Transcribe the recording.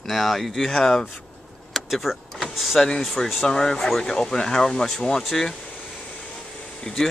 Now you do have different settings for your sunroof where you can open it however much you want to. You do